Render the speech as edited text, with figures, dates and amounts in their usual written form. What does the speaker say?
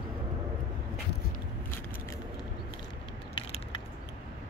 (no speech)